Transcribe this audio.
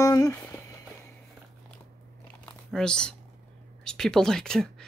Or as people like to